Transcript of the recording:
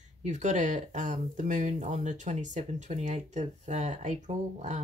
You've got the moon on the 27th, 28th of April.